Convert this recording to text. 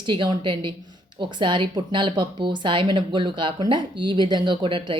టేస్టీగా ఉంటాయండి. ఒకసారి పుట్నాల పప్పు, సాయి మినపగుళ్ళు కాకుండా ఈ విధంగా కూడా ట్రై.